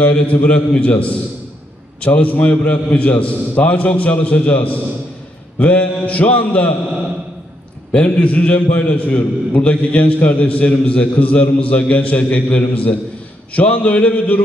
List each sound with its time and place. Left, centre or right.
0.0 s a man's voice: left
7.9 s a man's voice: left